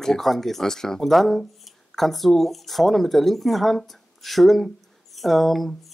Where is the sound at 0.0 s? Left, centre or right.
Centre.